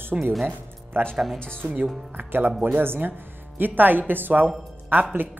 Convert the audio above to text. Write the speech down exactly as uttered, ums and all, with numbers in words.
Sumiu, né? Praticamente sumiu aquela bolhazinha. E tá aí, pessoal, aplicado.